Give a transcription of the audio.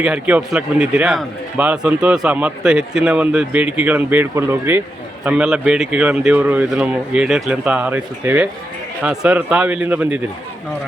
ಹರಕೆ ಒಪ್ಸ್ಲಕ್ಕೆ ಬಂದಿದ್ದೀರಾ, ಭಾಳ ಸಂತೋಷ. ಮತ್ತೆ ಹೆಚ್ಚಿನ ಒಂದು ಬೇಡಿಕೆಗಳನ್ನು ಬೇಡ್ಕೊಂಡು ಹೋಗ್ರಿ. ತಮ್ಮೆಲ್ಲ ಬೇಡಿಕೆಗಳನ್ನು ದೇವರು ಇದನ್ನು ಈಡೇರಿಸಲಿ ಅಂತ ಹಾರೈಸುತ್ತೇವೆ. ಹಾಂ ಸರ್, ತಾವು ಎಲ್ಲಿಂದ ಬಂದಿದ್ದೀರಿ? ನಾವು.